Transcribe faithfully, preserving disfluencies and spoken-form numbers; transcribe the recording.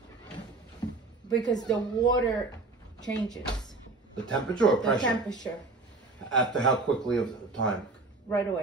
Because the water changes. The temperature or The pressure? Temperature. After how quickly of time? Right away.